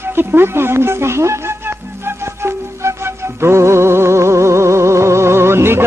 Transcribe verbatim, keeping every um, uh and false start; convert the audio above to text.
कितना प्यारा मिसरा है। दो।